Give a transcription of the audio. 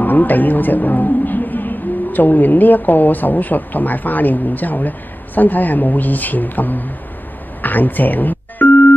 穩地嗰只咯。做完呢一個手術同埋化療完之後咧，身體係冇以前咁硬淨。